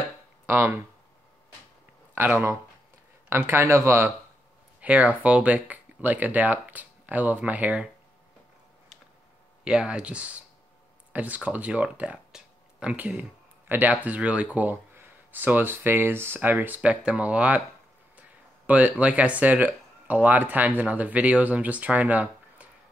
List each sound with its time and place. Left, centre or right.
0.5 s speech: right
2.1 s speech: right
4.7 s speech: right
9.7 s speech: centre
18.7 s speech: right